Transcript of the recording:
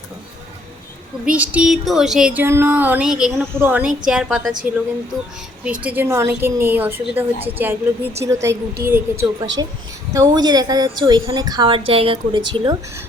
বৃষ্টি তো সেই জন্য অনেক এখানে পুরো অনেক চেয়ার পাতা ছিল, কিন্তু বৃষ্টির জন্য অনেকে নেই, অসুবিধা হচ্ছে, চেয়ারগুলো ভিজছিল তাই গুটিয়ে রেখেছে ওপাশে। তো ওই যে দেখা যাচ্ছে ওইখানে খাওয়ার জায়গা করেছিল।